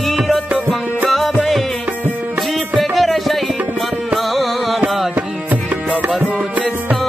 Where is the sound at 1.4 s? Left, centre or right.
Centre.